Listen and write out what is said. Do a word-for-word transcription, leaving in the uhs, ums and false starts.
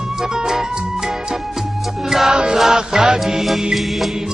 לך לחגים.